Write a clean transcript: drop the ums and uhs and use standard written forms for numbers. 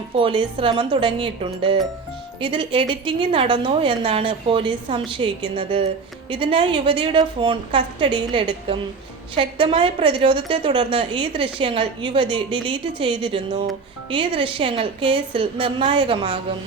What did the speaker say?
Police ശ്രമം തുടങ്ങിയിട്ടുണ്ട്. ഇതിൽ എഡിറ്റിംഗ് നടന്നോ എന്നാണ് പോലീസ് സംശയിക്കുന്നത്. ഇതിനായി യുവതിയുടെ ഫോൺ കസ്റ്റഡിയിലെടുക്കും. ശക്തമായ പ്രതിരോധത്തെ തുടർന്ന് ഈ ദൃശ്യങ്ങൾ യുവതി ഡിലീറ്റ് ചെയ്തിരുന്നു. ഈ ദൃശ്യങ്ങൾ കേസിൽ നിർണായകമാകും.